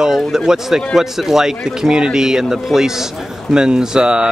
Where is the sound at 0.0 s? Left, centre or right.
Centre.